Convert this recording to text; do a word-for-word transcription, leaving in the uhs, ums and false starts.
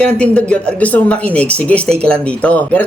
Ng Team Dugyot at gusto mo makinig, sige, stay ka lang dito. Pero